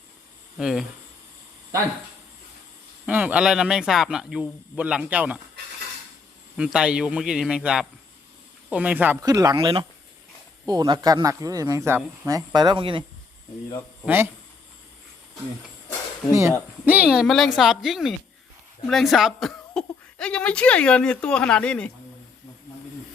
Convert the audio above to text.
เออ ตัน เอออะไรนะแมงสาบน่ะ อยู่บนหลังเจ้าน่ะ มันไต่อยู่เมื่อกี้นี่แมงสาบ โอ้แมงสาบขึ้นหลังเลยเนาะ โอ้อาการหนักอยู่เลยแมงสาบไหนไปแล้วเมื่อกี้นี่ ไม่มีหรอก ไหน นี่ นี่ไงแมลงสาบยิงนี่แมลงสาบ เอ้ยยังไม่เชื่ออีกเหรอเนี่ยตัวขนาดนี้นี่ มันเป็น